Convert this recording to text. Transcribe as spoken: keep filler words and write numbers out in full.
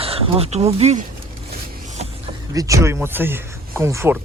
В автомобіль. Відчуємо цей комфорт.